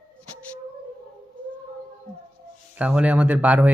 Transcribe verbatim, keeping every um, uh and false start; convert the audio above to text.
তাহলে আমাদের বার হয়ে।